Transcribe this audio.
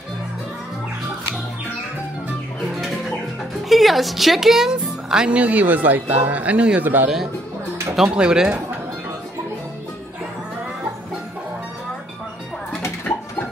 He has chickens? I knew he was like that. I knew he was about it. Don't play with it.